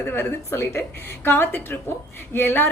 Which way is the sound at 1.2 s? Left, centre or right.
Left.